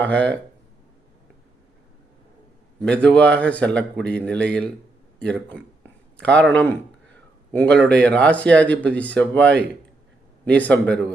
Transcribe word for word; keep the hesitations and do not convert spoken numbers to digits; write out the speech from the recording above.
மெதுவாக செல்லக்கூடிய நிலையில் இருக்கும். காரணம், உங்களுடைய ராசியாதிபதி செவ்வாய் நீசம் பெறுவது.